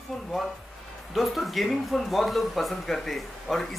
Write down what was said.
Phone बहुत दोस्तों gaming phone बहुत लोग पसंद करते हैं और।